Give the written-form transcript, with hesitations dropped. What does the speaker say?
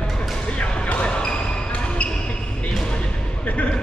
你又走嚟，激死我啫！